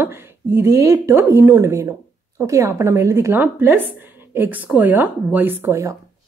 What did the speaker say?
இதே டேர்ம் இன்னொன்று வேணும். ஓகே, அப்போ நம்ம எழுதிக்கலாம் plus x square y square.